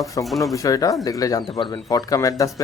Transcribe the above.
সম্পূর্ণ বিষয়টা দেখলে জানতে পারবেন। ফটকা ম্যাড্রাস।